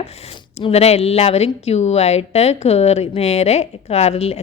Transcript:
അന്നേരം എല്ലാവരും ക്യൂ ആയിട്ട് കയറി നേരെ കാറിൽ.